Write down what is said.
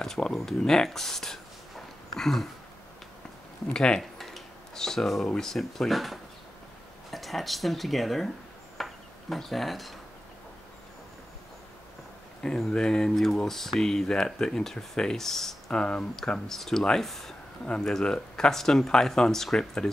That's what we'll do next. Okay, so we simply attach them together like that. And then you will see that the interface comes to life. There's a custom Python script that is